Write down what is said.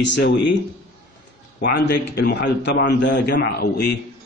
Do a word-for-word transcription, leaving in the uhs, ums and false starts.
بيساوي إيه؟ وعندك المحدد طبعا ده جمع أو إيه؟